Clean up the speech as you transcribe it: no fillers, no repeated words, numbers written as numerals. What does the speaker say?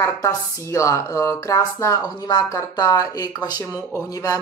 Karta síla. Krásná ohnivá karta i k vašemu ohnivému.